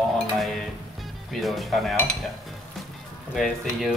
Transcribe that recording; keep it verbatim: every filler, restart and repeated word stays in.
On my video channel. Yeah. Okay, see you.